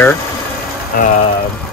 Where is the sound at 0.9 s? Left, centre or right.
Left.